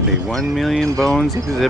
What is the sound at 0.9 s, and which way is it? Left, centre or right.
Speech, centre.